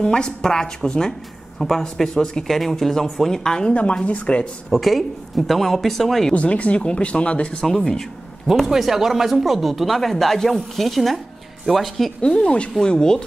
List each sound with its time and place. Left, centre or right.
0.0 s speech: left
2.4 s speech: centre
3.7 s speech: left
4.6 s speech: centre
6.3 s speech: left
7.6 s speech: centre
8.6 s speech: centre
12.3 s speech: left